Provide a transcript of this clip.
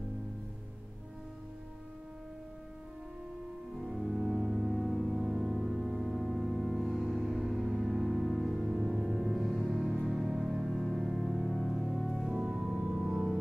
(no speech)